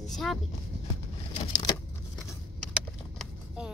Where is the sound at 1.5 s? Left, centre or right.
Centre.